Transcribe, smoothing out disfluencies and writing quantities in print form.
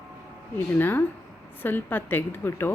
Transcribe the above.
ಇದನ್ನು ಸ್ವಲ್ಪ ತೆಗೆದ್ಬಿಟ್ಟು.